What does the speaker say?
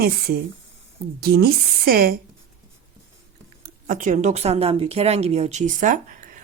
Genişse, atıyorum 90'dan büyük herhangi bir açıysa.